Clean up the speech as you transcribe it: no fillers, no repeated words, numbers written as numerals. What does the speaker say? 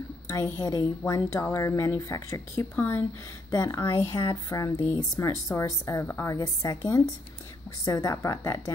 I had a $1 manufacturer coupon that I had from the SmartSource of August 2nd. So that brought that down.